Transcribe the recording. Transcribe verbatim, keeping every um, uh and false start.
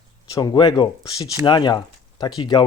Ciągłego przycinania takich gałęzi.